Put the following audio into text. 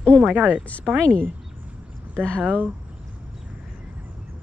Oh my god, it's spiny. What the hell?